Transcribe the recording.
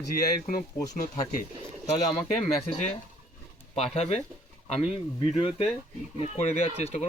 জিআইয়ের কোনো প্রশ্ন থাকে তাহলে আমাকে মেসেজে পাঠাবে, আমি ভিডিওতে করে দেওয়ার চেষ্টা করব।